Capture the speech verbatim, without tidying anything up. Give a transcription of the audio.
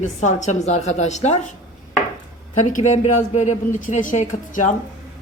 Salçamız arkadaşlar. Tabii ki ben biraz böyle bunun içine şey katacağım.